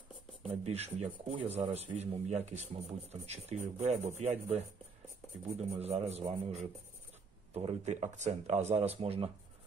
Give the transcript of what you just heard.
На більш м'яку. Я зараз візьму м'якість, мабуть, там 4B або 5B. І будемо зараз з вами вже творити акцент. А зараз можна.